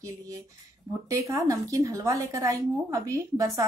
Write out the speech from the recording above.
के लिए भुट्टे का नमकीन हलवा लेकर आई हूँ। अभी बरसात।